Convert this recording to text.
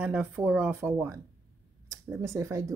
And a 4 off a 1. Let me see if I do.